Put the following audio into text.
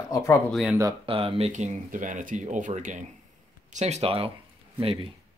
I'll probably end up making the vanity over again. Same style, maybe.